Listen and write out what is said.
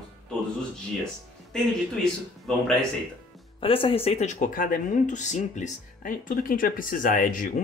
todos os dias. Tendo dito isso, vamos para a receita. Fazer essa receita de cocada é muito simples. Tudo que a gente vai precisar é de um